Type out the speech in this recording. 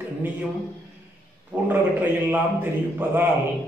கண்ணியம் போன்றவற்றையெல்லாம் தெரிவிப்பதால்.